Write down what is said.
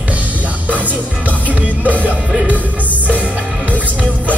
Я одинокий, но каприз, отнюдь не в